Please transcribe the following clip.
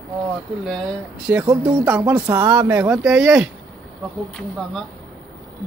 Oh, tu le. Sia Khup tungtang pan sa me khon te ye. Pa Khup tungtang ah.